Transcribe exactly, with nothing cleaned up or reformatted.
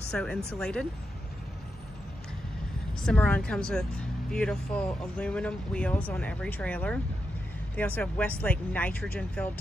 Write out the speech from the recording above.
So insulated. Cimarron comes with beautiful aluminum wheels on every trailer. They also have Westlake nitrogen filled